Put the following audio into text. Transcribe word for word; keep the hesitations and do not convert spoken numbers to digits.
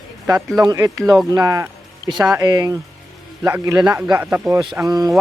Tatlong itlog na isaing, lanaga, tapos ang.